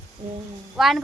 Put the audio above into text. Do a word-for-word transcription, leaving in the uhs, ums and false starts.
వాని.